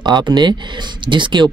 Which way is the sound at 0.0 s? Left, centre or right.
Right.